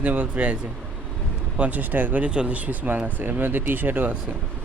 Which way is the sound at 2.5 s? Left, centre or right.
Right.